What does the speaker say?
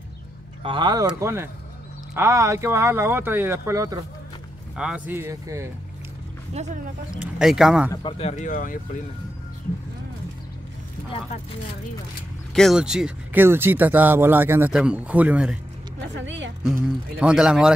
Ajá, los horcones. Ah, hay que bajar la otra y después la otra. Ah, sí, es que... No sé una cosa. Ey, cama. La parte de arriba van a ir polines. La parte de arriba. Qué dulcita está volada que anda este Julio, mire. La sandía. ¿Dónde la mejor?